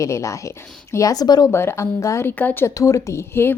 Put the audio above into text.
केलेला आहे. याचबरोबर अंगारिका चतुर्थी हे.